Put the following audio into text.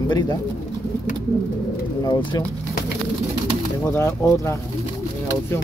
Hembrita en adopción. Tengo otra en adopción.